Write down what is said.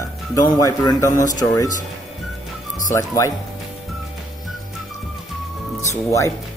Don't wipe your internal storage. Select wipe. Just wipe.